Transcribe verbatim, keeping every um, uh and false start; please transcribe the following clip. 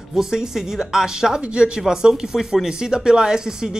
Você inserir a chave de ativação que foi fornecida pela S C D.